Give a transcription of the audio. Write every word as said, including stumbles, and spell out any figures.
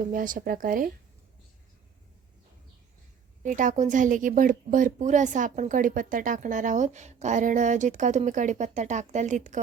तुम्ही अशा प्रकारे. टाकून झाले की भड भरपूर असा आपण कढीपत्ता टाकणार आहोत, कारण जितका तुम्ही कढीपत्ता टाकताल तितकं.